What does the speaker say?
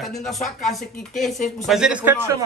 Tá dentro da sua casa, você que quer ser responsável. Mas eles querem te chamar.